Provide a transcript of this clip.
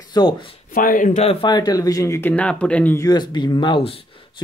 So Fire Television, you cannot put any USB mouse. So